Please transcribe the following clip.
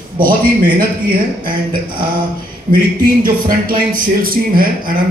बहुत ही मेहनत की है एंड मेरी टीम जो front line sales team है and I am.